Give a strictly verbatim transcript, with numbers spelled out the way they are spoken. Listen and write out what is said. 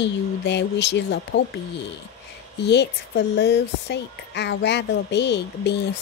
You that which is appropriate. Yet for love's sake I rather beg being.